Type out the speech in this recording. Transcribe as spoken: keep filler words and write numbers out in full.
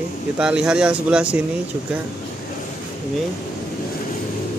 Kita lihat yang sebelah sini juga. Ini.